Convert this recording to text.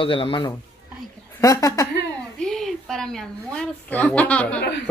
De la mano. Ay, gracias. Para mi almuerzo. Qué guaca.